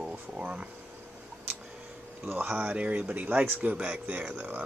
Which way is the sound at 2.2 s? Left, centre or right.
Right.